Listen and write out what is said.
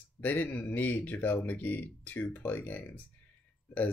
They didn't need JaVale McGee to play games. As